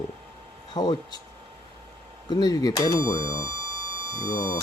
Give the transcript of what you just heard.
파워 끝내주게 빼놓은 거예요. 이거.